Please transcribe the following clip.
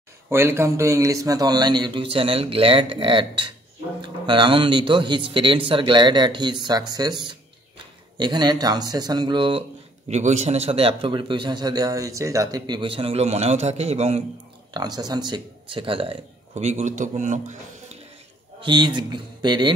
Welcome to English Math Online YouTube channel. Glad at, আনন্দিত। His parents are glad at his success. এখানে ট্রান্সলেশনগুলো প্রিপোজিশনের সাথে, appropriate প্রিপোজিশনের সাথে দেওয়া হয়েছে, যাতে প্রিপোজিশনগুলো মনেও থাকে এবং ট্রান্সলেশন শেখা যায়। খুবই গুরুত্বপূর্ণ। His parents.